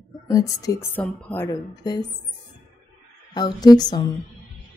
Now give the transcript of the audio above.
Let's take some part of this. I'll take some.